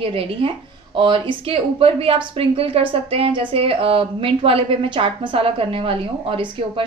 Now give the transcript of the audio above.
ये रेडी हैं। और इसके ऊपर भी आप स्प्रिंकल कर सकते हैं, जैसे मिंट वाले पे मैं चाट मसाला करने वाली हूँ और इसके ऊपर।